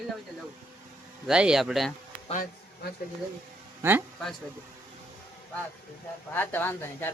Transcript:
જઈએ આપણે. 5 વાગે જઈએ. હે? 5 વાગે. 5, 4, હા તો વાંધો નહીં. 4.